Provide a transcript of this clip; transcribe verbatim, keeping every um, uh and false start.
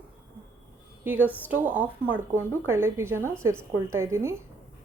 ಈಗ stove off ಮಾಡಿಕೊಂಡು ಕಡಲೆ ಬೀಜನ ಸೇರಿಸ್ಕೊಳ್ತಾ ಇದ್ದೀನಿ.